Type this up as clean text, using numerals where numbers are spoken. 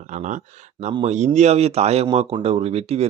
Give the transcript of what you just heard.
ஆனால் நம்ம இந்தியாவையே தாயகமாக கொண்ட ஒரு வெட்டிவேர்.